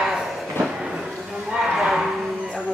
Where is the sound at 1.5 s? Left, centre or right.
Centre.